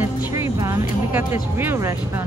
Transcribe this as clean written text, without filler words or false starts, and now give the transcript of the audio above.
This cherry bomb, and we got this real Rush bone.